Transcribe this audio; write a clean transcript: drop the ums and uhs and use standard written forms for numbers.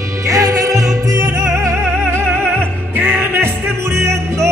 ¿Qué de raro tiene que me esté muriendo?